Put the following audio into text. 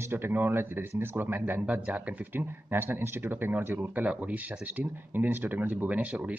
Institute of Technology, that is Indian School of Maths, Dhanbad, Jharkhand 15, National Institute of Technology, Rourkela, Odisha 16, Indian Institute of Technology, Bhubaneswar, Odisha.